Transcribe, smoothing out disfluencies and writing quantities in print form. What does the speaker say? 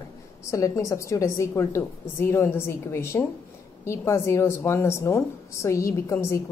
So let me substitute s equal to 0 in this equation. E power 0 is 1 is known, so E becomes equal